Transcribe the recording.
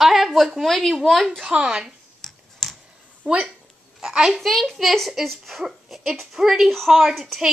I have like maybe one con. What I think this is, it's pretty hard to take.